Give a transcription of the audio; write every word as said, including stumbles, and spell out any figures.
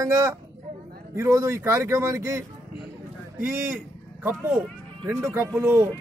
ఈరోజు ఈ కార్యక్రమానికి ఈ కప్పు రెండు కప్పులు.